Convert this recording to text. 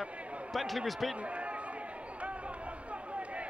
Bentley was beaten.